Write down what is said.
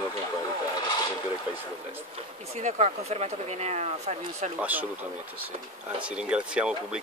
Con quella d'Italia, per esempio dei paesi dell'est. Il sindaco ha confermato che viene a farvi un saluto. Assolutamente sì, anzi ringraziamo pubblicamente.